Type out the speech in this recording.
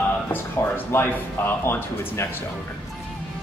This car's life onto its next owner.